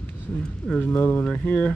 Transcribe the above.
See, there's another one right here.